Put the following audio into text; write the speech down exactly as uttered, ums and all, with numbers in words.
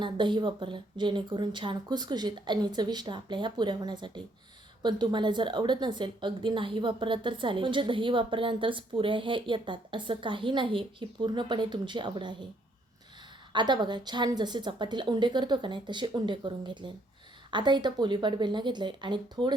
दही वापरलं, जेणेकरून छान खुसखुशीत आणि चविष्ट आपल्या ह्या पुऱ्या होण्यासाठी. पण तुम्हाला जर आवडत नसेल, अगदी नाही वापरलं तर चालेल. म्हणजे दही वापरल्यानंतरच पुऱ्या ह्या येतात असं काही नाही, ही पूर्णपणे तुमची आवड आहे. आता बघा, छान जसे चपातीला उंडे करतो का नाही तसे उंडे करून घेतले. आता इथं पोलीपाट बेलना घेतलं आहे आणि थोडं.